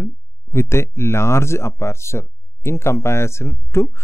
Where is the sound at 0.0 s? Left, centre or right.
Left.